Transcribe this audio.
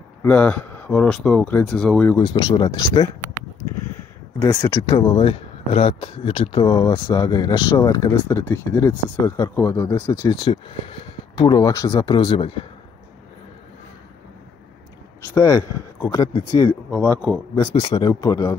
Na ono što Ukrajinci zovu jugoistočno ratište, gde se čitav ovaj rat i čitava ova saga i rešava, jer kad nestane tih jedinica, sve od Harkova do Odese će ići puno lakše za preuzimanje. Šta je konkretni cilj ovako besmislene uporne?